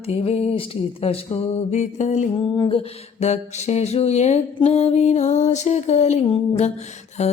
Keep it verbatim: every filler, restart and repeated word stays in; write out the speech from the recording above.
వేష్టితశోభితలింగ దక్షేషు యజ్ఞ వినాశకలింగ.